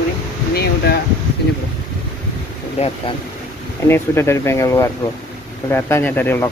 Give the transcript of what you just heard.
Ini udah ini bro, lihat kan, ini sudah dari bengkel luar bro, kelihatannya dari.